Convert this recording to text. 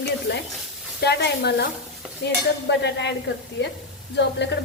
घेतलाय. त्या टायमाला मी ह्याच्यात बटाटा ॲड करते, जो आपल्याकडे.